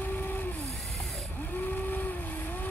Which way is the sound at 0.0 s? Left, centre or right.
Left.